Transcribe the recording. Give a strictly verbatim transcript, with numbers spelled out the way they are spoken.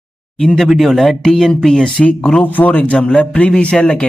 இந்த வீடியோவில் TNPSC group four எக்ஸாமில் ப்ரீவியஸ் இயரில்.